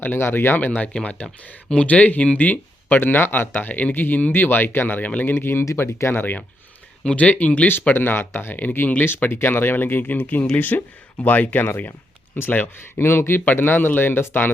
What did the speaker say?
അല്ലെങ്കിൽ അറിയാം എന്നാക്കി മാറ്റാം. മുജെ ഹിന്ദി പഠന ആത്താ ഹെ, എനിക്ക് ഹിന്ദി വായിക്കാൻ അറിയാം, അല്ലെങ്കിൽ എനിക്ക് ഹിന്ദി പഠിക്കാൻ അറിയാം. മുജെ ഇംഗ്ലീഷ് പഠന ആത്താ ഹെ, എനിക്ക് ഇംഗ്ലീഷ് പഠിക്കാൻ അറിയാം, അല്ലെങ്കിൽ എനിക്ക് ഇംഗ്ലീഷ് വായിക്കാൻ അറിയാം. മനസ്സിലായോ? ഇനി നമുക്ക് ഈ പഠന എന്നുള്ളതിന്റെ സ്ഥാനത്ത്